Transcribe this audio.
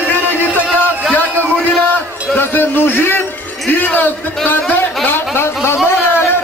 Винаги така, всяка година да се множим и на новия.